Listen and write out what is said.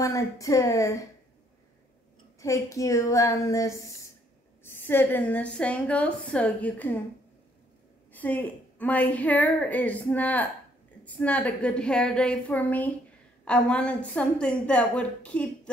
Wanted to take you on this, sit in this angle so you can see my hair is not, it's not a good hair day for me. I wanted something that would keep